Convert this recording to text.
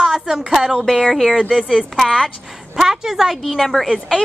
Awesome Cuddlebear here. This is Patch. Patch's ID number is A.